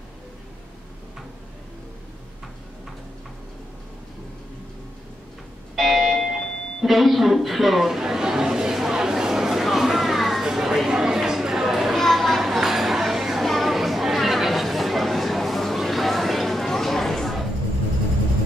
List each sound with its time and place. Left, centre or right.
5.8 s doorbell: centre